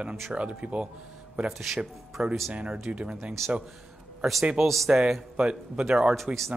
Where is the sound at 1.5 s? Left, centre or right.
Centre.